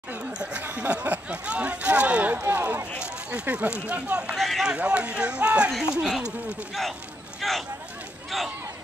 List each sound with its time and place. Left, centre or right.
0.4 s speech: centre
2.4 s speech: right
3.0 s speech: centre
4.4 s speech: centre
4.6 s speech: centre
5.7 s speech: centre
7.4 s speech: centre